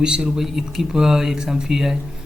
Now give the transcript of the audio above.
2400 रुपये इतकी exam fee आहे.